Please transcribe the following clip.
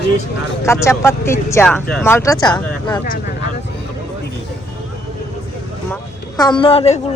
কাঁচা পাত্তির চা, মালটা চা না, আমরা রেগুলার।